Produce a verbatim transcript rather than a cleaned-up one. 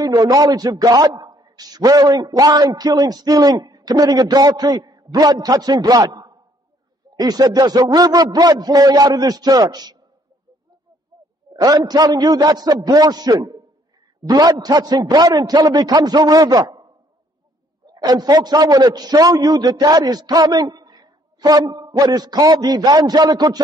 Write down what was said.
Nor knowledge of God, swearing, lying, killing, stealing, committing adultery, blood touching blood. He said there's a river of blood flowing out of this church. I'm telling you, that's abortion. Blood touching blood until it becomes a river. And folks, I want to show you that that is coming from what is called the evangelical church.